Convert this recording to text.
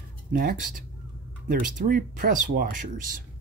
Next, there's three press washers.